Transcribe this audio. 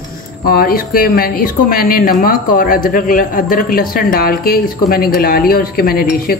और इसको मैंने नमक और अदरक लहसुन डाल के इसको मैंने गला लिया और इसके मैंने रेशे।